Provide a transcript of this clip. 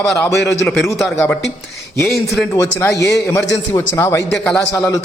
రాబోయే రోజుల్లో పెరుగుతారు కాబట్టి ఏ ఇన్సిడెంట్ వచ్చినా, ఏ ఎమర్జెన్సీ వచ్చినా వైద్య కళాశాలలు.